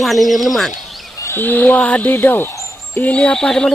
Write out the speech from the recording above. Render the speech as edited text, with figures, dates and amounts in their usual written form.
Ini teman-teman. Wadidaw. Ini apa teman-teman?